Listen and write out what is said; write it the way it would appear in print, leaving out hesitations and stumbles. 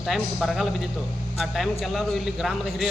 ಟೈಮ್ಗೆ ಬರಗಾಲ ಬಿದ್ದಿತ್ತು. ಆ ಟೈಮ್ಗೆ ಎಲ್ಲರೂ ಇಲ್ಲಿ ಗ್ರಾಮದ ಹಿರಿಯರು.